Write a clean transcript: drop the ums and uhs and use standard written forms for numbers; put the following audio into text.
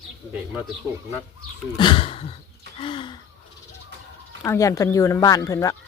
เบรกมาแต่โคกนักซื้อ เอายันเพิ่นอยู่นำบ้านเพิ่นวะ